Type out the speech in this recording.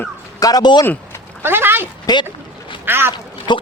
การบูน ประเทศไทย ผิด อาหรับ ถูก